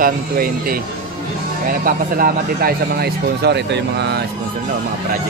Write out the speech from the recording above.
Kaya nagpapasalamat din tayo sa mga sponsor. Ito yung mga sponsor, no, mga project.